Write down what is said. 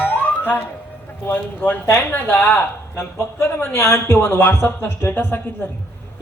ಹಾ, ಒಂದ್ ಟೈಮ್ನಾಗ ನಮ್ಮ ಪಕ್ಕದ ಮನೆ ಆಂಟಿ ಒಂದು ವಾಟ್ಸಪ್ನ ಸ್ಟೇಟಸ್ ಹಾಕಿದ್ಲ ರೀ.